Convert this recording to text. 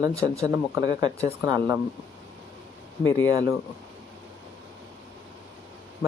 అల్లం చిన్న చిన్న ముక్కలుగా కట్ చేసుకున్న అల్లం, మిరియాలు.